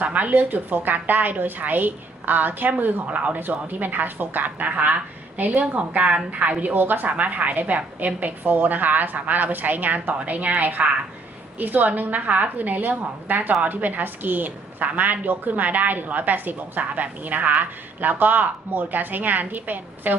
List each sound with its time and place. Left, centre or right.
0.0 s a woman's voice: right
3.4 s a woman's voice: right